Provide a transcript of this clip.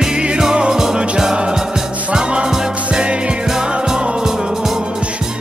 Bir olunca samanlık seyran olurmuş.